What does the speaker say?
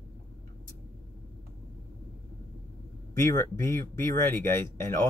Be ready, guys. And